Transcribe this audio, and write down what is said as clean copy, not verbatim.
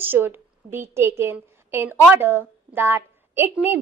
Should be taken in order that it may